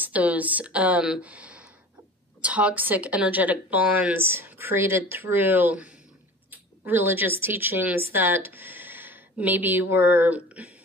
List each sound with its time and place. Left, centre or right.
0.0 s speech: centre